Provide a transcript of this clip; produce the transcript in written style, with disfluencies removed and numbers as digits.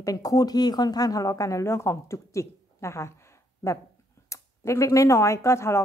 เป็นคู่ที่ค่อนข้างทะเลาะกันในเรื่องของจุกจิกนะคะ แบบ เล็กๆน้อยๆก็ทะเลาะ